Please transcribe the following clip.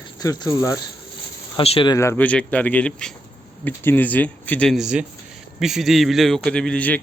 Tırtıllar, haşereler, böcekler gelip bitkinizi, fidenizi, bir fideyi bile yok edebilecek.